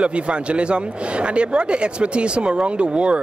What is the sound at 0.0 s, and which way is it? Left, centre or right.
Speech, right.